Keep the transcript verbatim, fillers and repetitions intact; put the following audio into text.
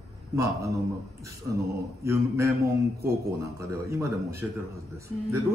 まあ、あのあの有名門高校なんかでは今でも教えてるはずです。でどう